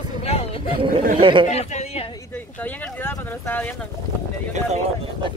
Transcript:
Ese día, y todavía en el video cuando lo estaba viendo, me dio una risa.